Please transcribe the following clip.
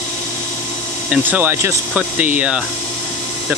And so I just put the